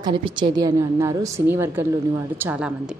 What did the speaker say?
కనిపించేది అని అన్నారు సినీ వర్గంలోని వారు చాలామంది.